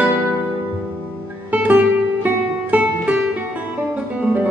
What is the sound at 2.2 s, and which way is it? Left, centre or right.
Music, centre.